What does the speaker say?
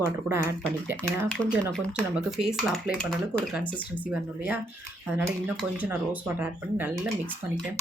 Water கூட add பண்ணிக்கிட்டேன். ஏன்னா கொஞ்சம் நமக்கு ஃபேஸில் அப்ளை பண்ணுற அளவுக்கு ஒரு கன்சிஸ்டன்சி வரணும் இல்லையா? அதனால் இன்னும் கொஞ்சம் நான் rose water add பண்ணி நல்லா மிக்ஸ் பண்ணிக்கிட்டேன்.